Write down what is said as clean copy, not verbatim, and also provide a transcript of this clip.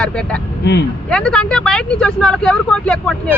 బిడ్డ. ఎందుకంటే బయట నుంచి వచ్చిన వాళ్ళకి ఎవరు కోట్లు ఎక్కువ ఉంటున్నాయో.